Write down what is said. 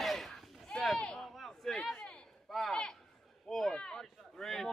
8, 7, 6, 5, 4, 3.